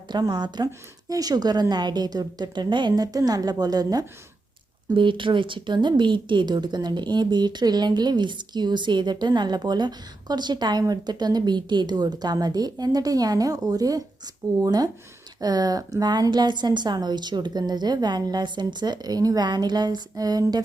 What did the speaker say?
അത്ര മാത്രം ഞാൻ ഷുഗർ ഒന്ന് ആഡ് ചെയ്ത് കൊടുത്തിട്ടുണ്ട്. എന്നിട്ട് നല്ലപോലെ ഒന്ന് ബീറ്റർ വെച്ചിട്ടൊന്ന് ബീറ്റ് ചെയ്ത് കൊടുക്കുന്നുണ്ട്. ഇനി ബീറ്റർ ഇല്ലെങ്കിൽ വിസ്ക് യൂസ് ചെയ്തിട്ട് നല്ലപോലെ കുറച്ച് ടൈം എടുത്തിട്ടൊന്ന് ബീറ്റ് ചെയ്ത് കൊടുത്താൽ മതി. എന്നിട്ട് ഞാൻ ഒരു spoon vanilla essence ആണ് ഒഴിച്ചു കൊടുക്കുന്നത്. വാനില എസൻസ്, ഇനി വാനിലേന്റെ